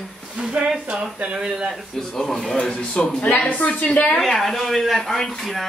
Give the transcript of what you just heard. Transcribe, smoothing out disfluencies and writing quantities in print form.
It's very soft and I really like the fruit. Oh my god, it's so I like the fruits in there? Yeah, I don't really like orange peel.